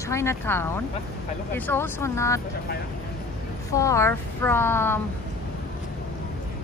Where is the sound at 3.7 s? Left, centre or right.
Centre.